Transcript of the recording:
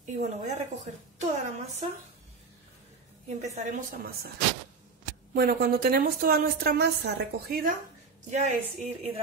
Y bueno, voy a recoger toda la masa y empezaremos a amasar. Bueno, cuando tenemos toda nuestra masa recogida, ya es ir.